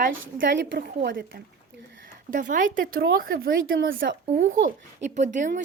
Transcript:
Далі проходити. Давайте трохи вийдемо за угол і подивимось.